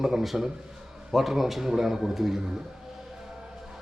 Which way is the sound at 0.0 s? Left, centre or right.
Centre.